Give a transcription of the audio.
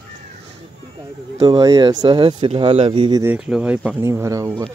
तो भाई ऐसा है फ़िलहाल अभी भी देख लो भाई पानी भरा हुआ।